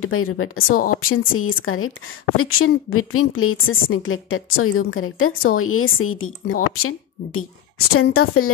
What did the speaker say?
By rivet. So option C is correct. Friction between plates is neglected. So இதுவும் correct. So ACD, option D. Strength of fillet.